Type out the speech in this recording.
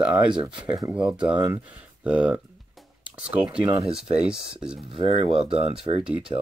The eyes are very well done. The sculpting on his face is very well done. It's very detailed.